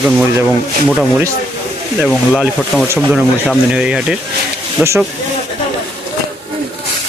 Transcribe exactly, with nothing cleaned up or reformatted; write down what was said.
মরিচ এবং মোটা মরিচ এবং লালি ফটকা মরিচ, সব ধরনের মরিচ আমদানি হয় এই হাটের। দর্শক।